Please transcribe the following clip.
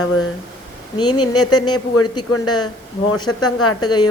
നീ നിന്നെ തന്നെ പുകഴ്ത്തിക്കൊണ്ട് ഭോഷത്വം കാട്ടുകയോ?